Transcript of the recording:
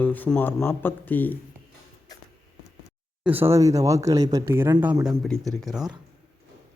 சுமார் 40% வாக்குகளை பெற்று இரண்டாம் இடம் பிடித்திருக்கிறார்.